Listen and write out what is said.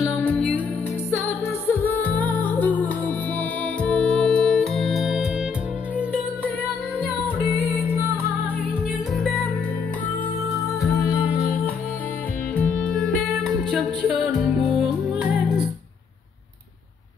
Lòng như rớt giữa hư vô, đưa tiễn nhau đi ngại những đêm mưa, đêm chập chờn buông lên.